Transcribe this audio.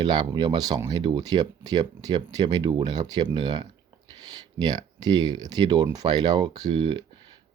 ลาผมจะมาส่องให้ดูเทียบให้ดูนะครับ เทียบเนื้อ เนี่ยที่โดนไฟแล้วคือ